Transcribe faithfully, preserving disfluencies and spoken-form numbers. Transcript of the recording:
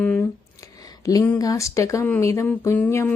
లింగాష్టకం ఇదం పుణ్యం.